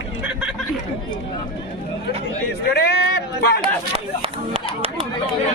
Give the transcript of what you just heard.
Ready.